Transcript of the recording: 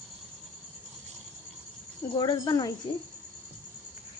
गोडच बनवायची.